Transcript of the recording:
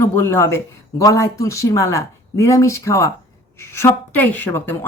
বললে হবে, গলায় তুলসীর মালা, নিরামিষ খাওয়া, সবটাই ঈশ্বর ভক্ত।